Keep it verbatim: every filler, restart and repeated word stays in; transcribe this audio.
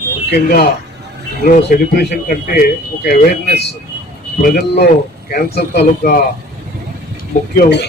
ముఖ్యంగా ఈరోజు సెలబ్రేషన్ కంటే ఒక అవేర్నెస్, ప్రజల్లో క్యాన్సర్ తాలూకా ముఖ్యం.